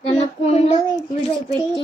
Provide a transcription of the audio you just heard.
తన కుండ విడిచిపెట్టి.